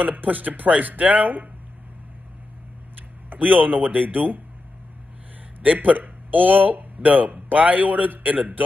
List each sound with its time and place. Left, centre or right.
0.0 s speech: right
3.0 s speech: right
5.6 s speech: right